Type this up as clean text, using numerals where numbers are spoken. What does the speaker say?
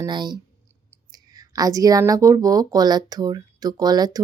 বানাই। আজকে রান্না করব কলার থোড়। তো কলার থোড়।